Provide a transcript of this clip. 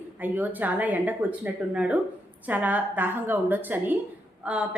అయ్యో చాలా ఎండకు వచ్చినట్టున్నాడు, చాలా దాహంగా ఉండొచ్చని.